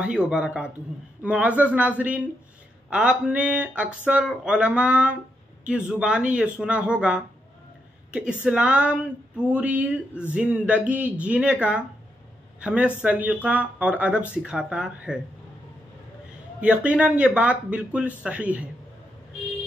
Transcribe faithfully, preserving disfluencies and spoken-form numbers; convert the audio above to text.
वबरकातुहू। मुअज़्ज़ज़ नाज़रीन, आपने अक्सर उलमा की ज़ुबानी ये सुना होगा कि इस्लाम पूरी ज़िंदगी जीने का हमें सलीक़ा और अदब सिखाता है। यकीनन ये बात बिल्कुल सही है।